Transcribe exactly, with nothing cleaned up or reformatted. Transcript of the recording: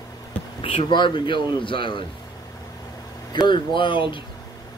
Surviving Gilligan's Island. Gary Wild.